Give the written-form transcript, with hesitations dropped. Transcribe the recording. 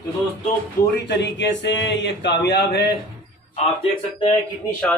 तो दोस्तों पूरी तरीके से ये कामयाब है। आप देख सकते हैं कितनी शानदार।